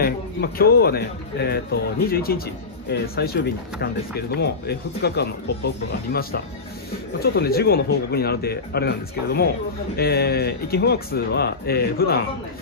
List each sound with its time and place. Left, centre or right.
0.0 s a man's voice: left